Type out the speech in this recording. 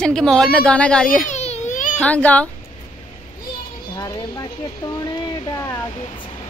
के माहौल में गाना गा रही है। हाँ गाओ।